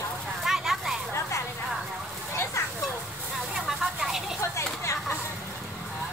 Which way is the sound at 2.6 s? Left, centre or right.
Left.